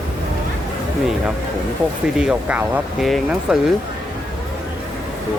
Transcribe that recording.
นี่ครับผมพวกซีดีเก่าๆครับเพลงหนังสือ ดู